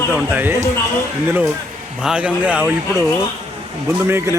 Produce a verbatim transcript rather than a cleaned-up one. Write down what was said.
ఉంటాయి. ఇందులో భాగంగా ఇప్పుడు ముందు మీకు.